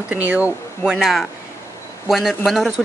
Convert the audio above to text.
Tenido buenos resultados.